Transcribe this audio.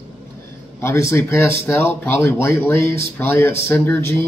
Obviously pastel, probably white lace, probably at Synergene.